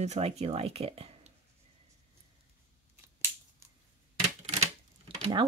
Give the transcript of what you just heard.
Like you like it. Now